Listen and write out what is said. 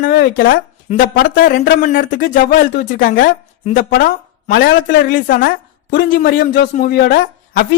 வைக்கல. இந்த படத்தை 2.5 மணி நேரத்துக்கு ஜவ்வா இழுத்து வச்சிருக்காங்க. இந்த படம் மலையாளத்துல ரிலீஸ் ஆன புரிஞ்சி மரியம் ஜோஸ் மூவியோட.